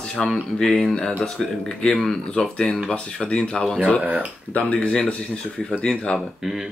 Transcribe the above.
Haben wir ihnen das gegeben, so auf den, was ich verdient habe und so. Und da haben die gesehen, dass ich nicht so viel verdient habe.